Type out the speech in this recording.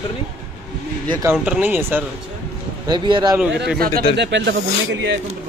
ये काउंटर नहीं है सर, मैं भी हैरान हो गया पेमेंट इधर। पहली दफा घूमने के लिए आए तुम।